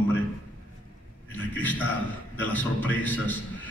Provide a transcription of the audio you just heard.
En el cristal de las sorpresas.